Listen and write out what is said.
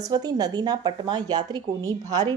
સરસ્વતી નદીના પટમાં યાત્રિકોની ભારે.